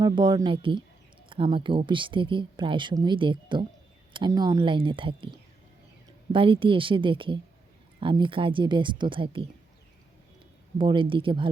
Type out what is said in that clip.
আমার বর নাকি আমাকে অফিস থেকে প্রায় সময়ই দেখতো আমি অনলাইনে থাকি। বাড়িতে এসে দেখে আমি কাজে ব্যস্ত থাকি। বরের দিকে ভালো।